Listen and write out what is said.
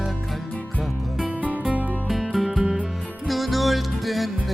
갈까봐 눈 올 땐.